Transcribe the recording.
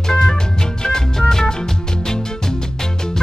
(no speech)